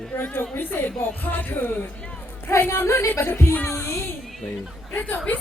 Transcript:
กระจกวิเศษบอกข้าเถิด ใครงามเลิศในปฐพีนี้ กระจกวิ